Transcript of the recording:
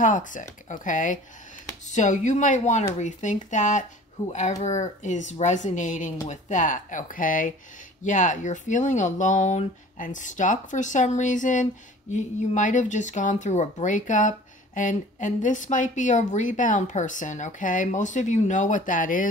Toxic, okay? So you might want to rethink that, whoever is resonating with that, okay? Yeah, you're feeling alone and stuck for some reason. You might have just gone through a breakup, and this might be a rebound person, okay? Most of you know what that is.